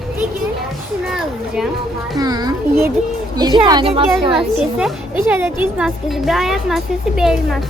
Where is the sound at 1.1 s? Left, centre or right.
Centre.